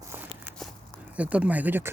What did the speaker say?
แต่ต้นใหม่ก็จะ